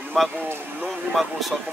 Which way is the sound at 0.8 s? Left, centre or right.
Centre.